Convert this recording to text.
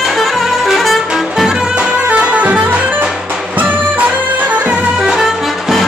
(no speech)